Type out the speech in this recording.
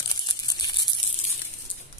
(no speech)